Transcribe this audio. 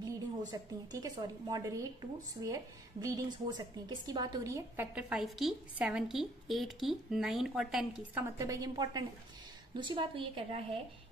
Bleeding हो सकती है, ठीक है, sorry, moderate to severe bleedings हो सकती हैं। किसकी बात हो रही है? फैक्टर 5 की, 7 की, 8 की, 9 और 10 की। इसका मतलब है ये इंपॉर्टेंट है। दूसरी बात वो ये कर रहा है।